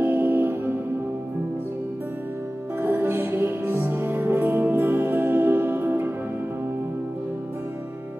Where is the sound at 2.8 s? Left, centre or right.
Right.